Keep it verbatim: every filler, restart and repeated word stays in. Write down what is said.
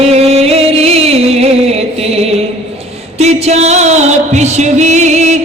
येते तिच्या पिशवी.